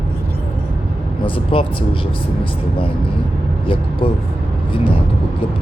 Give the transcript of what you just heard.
На заправці вже в самій Словенії я купив вінетку для.